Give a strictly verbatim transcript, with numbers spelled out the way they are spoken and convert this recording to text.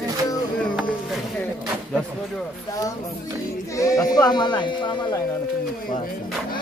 Just, just form a line, form a line and make it move faster.